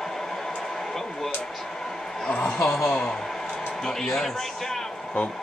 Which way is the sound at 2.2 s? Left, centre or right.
Left.